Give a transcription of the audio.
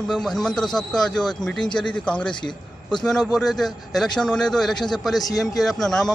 हनुमंतराव साहब का जो एक मीटिंग चली थी कांग्रेस की, उसमें उन्होंने बोल रहे थे इलेक्शन होने दो, इलेक्शन से पहले सीएम के लिए अपना नाम।